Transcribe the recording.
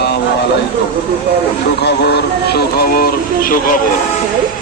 আলাইকুম। সুখবর, সুখবর, সুখবর।